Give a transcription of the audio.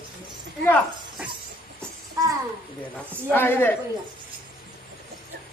ఇక. ఇదేనా? ఇదే.